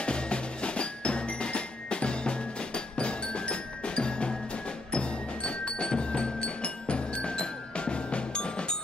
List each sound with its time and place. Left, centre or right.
0.0 s music: left